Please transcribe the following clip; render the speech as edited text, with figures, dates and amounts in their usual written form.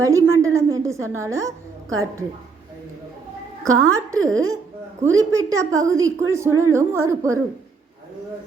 வளிமண்டலம் என்று சொன்னாலும் காற்று. காற்று குறிப்பிட்ட பகுதிக்குள் சுழலும் ஒரு பொருள்.